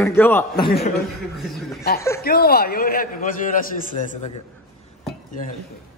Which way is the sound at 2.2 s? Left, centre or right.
Left.